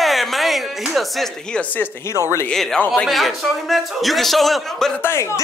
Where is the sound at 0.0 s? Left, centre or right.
Centre.